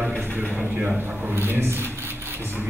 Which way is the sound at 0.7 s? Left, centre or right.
Right.